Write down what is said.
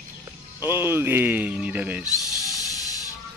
Oke, ini dia guys.